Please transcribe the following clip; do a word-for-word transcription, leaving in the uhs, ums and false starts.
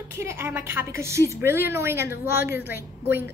Kitten and my cat because she's really annoying and the vlog is like going.